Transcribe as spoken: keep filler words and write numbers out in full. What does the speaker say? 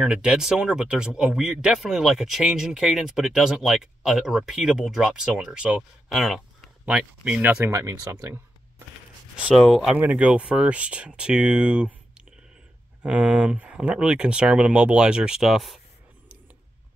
A dead cylinder, but there's a weird, definitely like a change in cadence, but it doesn't like a, a repeatable drop cylinder. So I don't know. Might mean nothing, might mean something. So I'm gonna go first to, um, I'm not really concerned with the immobilizer stuff.